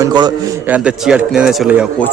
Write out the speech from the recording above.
করো, এখান থেকে চেয়ার কিনে নিয়ে চলে যাও।